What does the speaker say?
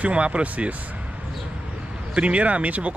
Filmar pra vocês. Primeiramente eu vou